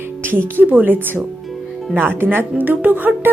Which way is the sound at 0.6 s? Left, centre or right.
Right.